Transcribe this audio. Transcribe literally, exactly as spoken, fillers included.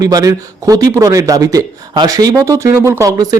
পরিবারের ক্ষতিপূরণের দাবিতে। আর সেই মতো তৃণমূল কংগ্রেসের।